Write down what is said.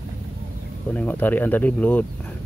Kau nengok tarikan tadi belut.